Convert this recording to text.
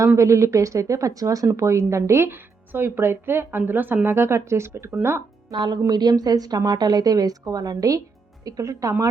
వెల్లుల్లి పేస్ట్ అయితే పచ్చివాసన పోయిందండి. సో ఇప్పుడైతే అందులో సన్నగా కట్ చేసి పెట్టుకున్న 4 మీడియం సైజ్ టమాటాలు అయితే వేసుకోవాలండి. ఇక్కడ టమాటా.